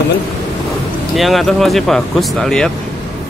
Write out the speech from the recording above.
Teman. Ini yang atas masih bagus, tak lihat.